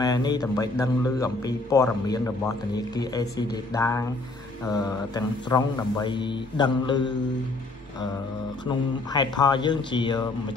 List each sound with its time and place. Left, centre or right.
0.0 s a man's voice: centre
8.6 s a man's voice: centre